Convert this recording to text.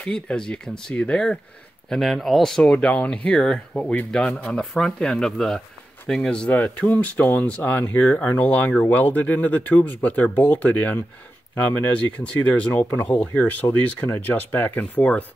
Feet, as you can see there. And then also down here, what we've done on the front end of the thing is the tombstones on here are no longer welded into the tubes, but they're bolted in. And as you can see, there's an open hole here, so these can adjust back and forth.